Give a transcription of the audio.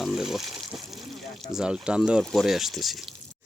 টান দেব, জাল টান দেওয়ার পরে আসতেছি।